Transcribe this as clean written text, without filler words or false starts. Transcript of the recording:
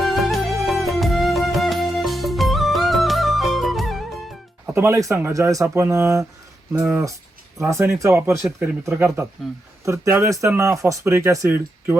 आता मला एक सांगा, ज्यावेळेस आपण रासायनिकचा वापर शेतकरी मित्र करतात तर त्यावेळेस त्यांना फॉस्फरिक ॲसिड किंवा